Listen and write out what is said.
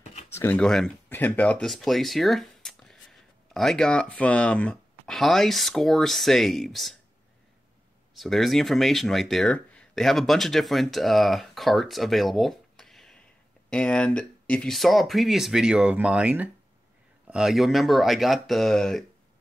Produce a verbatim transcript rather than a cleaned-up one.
It's gonna go ahead and pimp out this place here. I got from High Score Saves. So there's the information right there. They have a bunch of different uh, carts available. And if you saw a previous video of mine, uh, you'll remember I got the